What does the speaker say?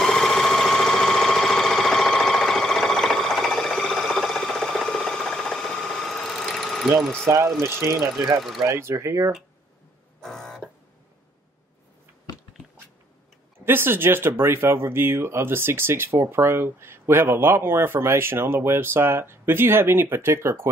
And on the side of the machine, I do have a razor here. This is just a brief overview of the 664 Pro. We have a lot more information on the website, but if you have any particular questions,